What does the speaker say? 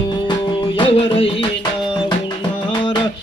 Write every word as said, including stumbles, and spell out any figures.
ఎవరైనా ఉన్నారా?